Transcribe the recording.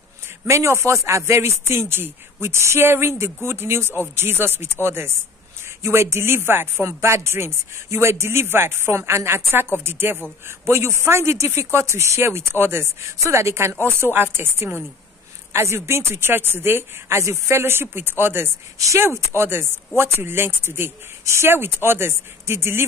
Many of us are very stingy with sharing the good news of Jesus with others. You were delivered from bad dreams. You were delivered from an attack of the devil. But you find it difficult to share with others so that they can also have testimony. As you've been to church today, as you fellowship with others, share with others what you learned today. Share with others the deliverance.